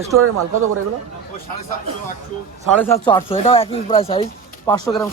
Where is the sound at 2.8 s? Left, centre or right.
Centre.